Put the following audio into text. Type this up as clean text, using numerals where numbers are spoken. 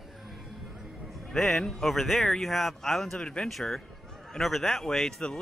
Then over there you have Islands of Adventure, and over that way to the